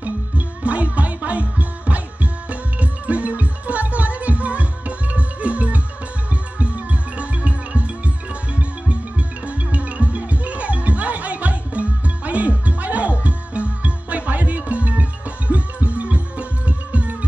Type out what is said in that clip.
ไปไปไปไป ระวังตัวด้วยเพคะ พี่ ไปไป ไปดิไปเร็ว ไปไปที